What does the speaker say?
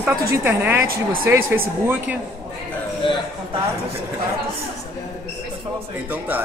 Contato de internet de vocês, Facebook. Contatos. Então tá.